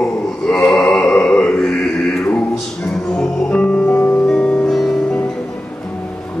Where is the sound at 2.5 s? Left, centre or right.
Centre.